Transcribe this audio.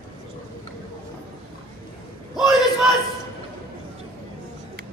お願いします。